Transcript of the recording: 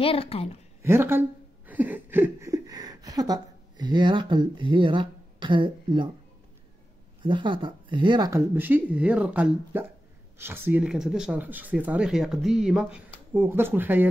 هرقل. هرقل خطأ. هرقل، هرقل هذا خطأ. هرقل ماشي هرقل، لا. الشخصية اللي كانت هذه شخصية تاريخية قديمة وقدرت تكون خيالية.